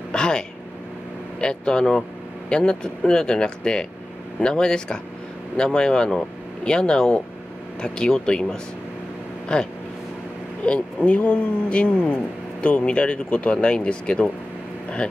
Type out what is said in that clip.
はい。ヤナトじゃなくて、名前ですか。名前は柳尾滝尾と言います。はい。日本人と見られることはないんですけど、はい。